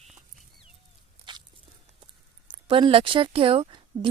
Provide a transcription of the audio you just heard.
पण लक्षात ठेव.